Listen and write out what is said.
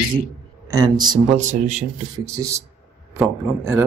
Easy and simple solution to fix this problem error.